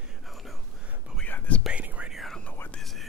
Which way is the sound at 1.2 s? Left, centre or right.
Centre.